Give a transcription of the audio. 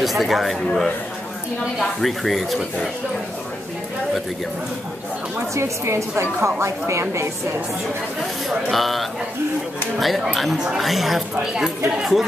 Just the guy who recreates what they give me. What's your experience with like cult-like fan bases? The cool